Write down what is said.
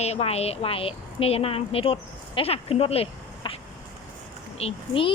ไหว้แม่ย่านางในรถไปค่ะ ขึ้นรถเลยไป นี่